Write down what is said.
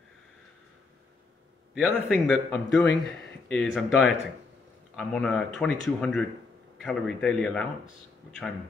The other thing that I'm doing is I'm dieting. I'm on a 2200 calorie daily allowance, which I'm